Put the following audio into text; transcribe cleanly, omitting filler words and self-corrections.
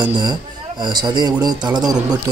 அந்த சதையை விட தலை தான் ரொம்ப.